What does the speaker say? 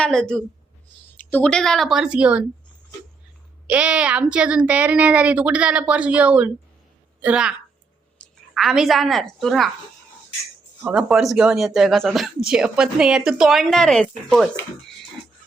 आलं तू? तू कुठे झाला पर्स घेऊन? ए, आमची अजून तयारी नाही झाली. तू कुठे झाला पर्स घेऊन? राहा, आम्ही जाणार, तू राहा. हो का, पर्स घेऊन येतोय कसा तो? झेपत नाही. तू तोडणार आहेस ती पर्स.